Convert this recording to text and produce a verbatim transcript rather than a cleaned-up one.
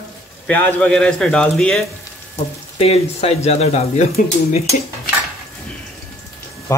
प्याज वगैरह इसमें डाल दिए और तेल शायद ज़्यादा डाल दिया तूने।